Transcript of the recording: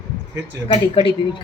ખેંચે. કઢી કઢી પીવી.